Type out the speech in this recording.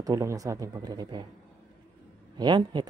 Tulong niya sa ating pagre-repair. Ayan, ito.